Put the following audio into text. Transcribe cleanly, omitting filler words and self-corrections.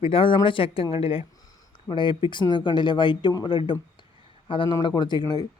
ഇതാണ് നമ്മുടെ ചെക്കൻ, കണ്ടില്ലേ? നമ്മുടെ എപ്പിക്സ് കണ്ടില്ലേ, വൈറ്റും റെഡും, അതാണ് നമ്മുടെ കൊടുത്തേക്കുന്നത്.